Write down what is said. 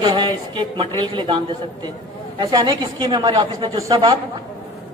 हैं, इसके मटेरियल के लिए दान दे सकते हैं। ऐसे अनेक स्कीम है हमारे ऑफिस में जो सब आप।